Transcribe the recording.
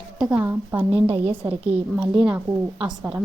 కరెక్ట్గా 12 అయ్యేసరికి మళ్ళీ నాకు ఆ స్వరం.